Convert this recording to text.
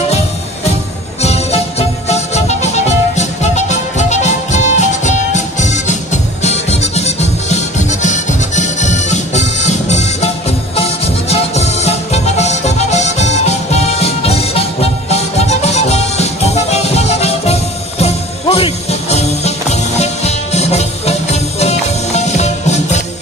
(no speech)